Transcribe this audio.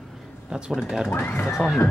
That's what a dad wants. That's all he wants.